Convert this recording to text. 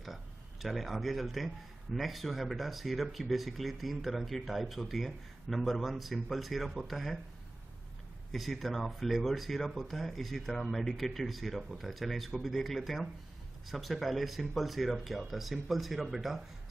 चलें आगे चलते हैं। नेक्स्ट जो है बेटा, सिरप की बेसिकली तीन तरह की टाइप्स होती हैं। Number 1 simple syrup होता है, इसी तरह फ्लेवर्ड सिरप होता है, इसी तरह मेडिकेटेड सिरप होता है। चलें इसको भी देख लेते हैं हम। सबसे पहले सिंपल सिरप क्या होता है। सिंपल सिरप बेटा